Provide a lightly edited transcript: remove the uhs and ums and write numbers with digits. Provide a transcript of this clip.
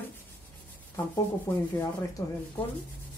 Tampoco pueden quedar restos de alcohol.